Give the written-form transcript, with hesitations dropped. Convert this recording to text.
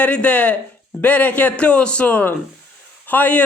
De bereketli olsun. Hayır.